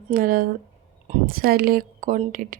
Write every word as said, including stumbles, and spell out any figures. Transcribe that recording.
আপনারা চাইলে কোয়ান্টিটি।